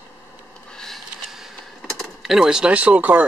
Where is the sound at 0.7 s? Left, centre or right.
Centre.